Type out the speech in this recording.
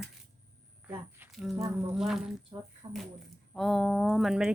จ้ะ ช่างบอกว่ามันช็อตข้างบน อ๋อ มันไม่ได้